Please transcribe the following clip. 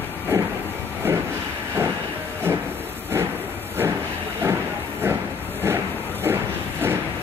(no speech)